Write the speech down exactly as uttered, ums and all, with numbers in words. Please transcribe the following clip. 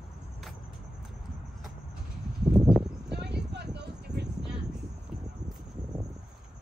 No, I just bought those different snacks.